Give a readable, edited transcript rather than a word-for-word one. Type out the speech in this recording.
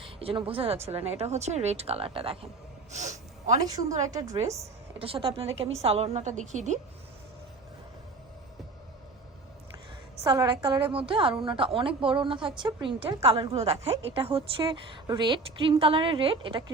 এই জন্য বোঝা যাচ্ছিল না। এটা হচ্ছে রেড কালারটা, দেখেন অনেক সুন্দর একটা ড্রেস। এটার সাথে আপনাদেরকে আমি সালোয়ারটা দেখিয়ে দিই। সালোয়ার এক কালারের মধ্যে, আর ওড়নাটা অনেক বড় ওড়না থাকছে প্রিন্টের। কালারগুলো দেখাই। এটা হচ্ছে রেড, ক্রিম কালারের রেড, এটা।